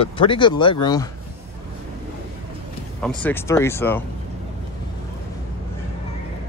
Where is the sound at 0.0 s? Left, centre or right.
Centre.